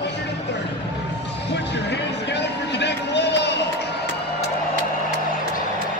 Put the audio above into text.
130. Put your hands together for Cadet Colella.